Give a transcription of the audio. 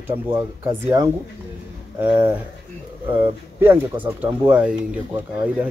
Tambua kazi yangu. Pia angekosa kutambua ingekuwa kawaida.